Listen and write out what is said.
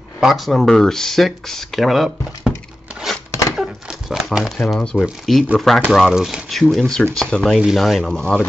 Box number 6 coming up. Is that 5, 10 autos? We have 8 refractor autos, 2 inserts to 99 on the autograph.